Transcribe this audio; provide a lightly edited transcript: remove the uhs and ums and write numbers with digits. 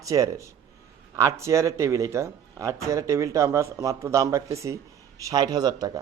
8 চেয়ারের টেবিল। এটা 8 চেয়ারের টেবিলটা আমরা মাত্র দাম রাখতেছি 60,000 টাকা।